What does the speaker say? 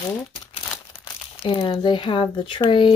And they have the tray.